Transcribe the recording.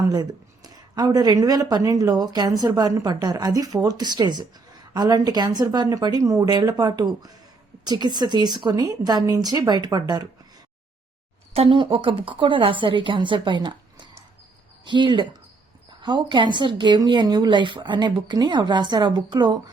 లేదు. ఆవిడ 2012లో క్యాన్సర్ బారిన పడ్డారు. అది 4th stage. అలాంటి క్యాన్సర్ బారిన పడి 3 ఏళ్ల పాటు చికిత్స తీసుకుని దాని నుంచి బయటపడ్డారు. తను ఒక బుక్ కూడా రాశారు ఈ క్యాన్సర్ పైన. Healed: How Cancer Gave Me a New Life అనే బుక్ని ఆవిడ రాశారు. ఆ బుక్లో